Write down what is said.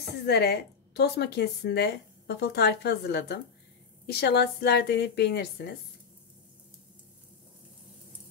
Sizlere tost makinesinde waffle tarifi hazırladım. İnşallah sizler deneyip beğenirsiniz.